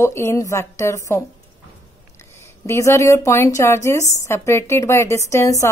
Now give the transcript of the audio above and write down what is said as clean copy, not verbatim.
In vector form. These are your point charges separated by distance.